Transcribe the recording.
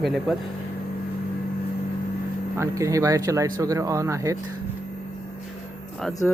Available. आणखी हे बाहेरचे लाईट्स वगैरे ऑन आहेत आज.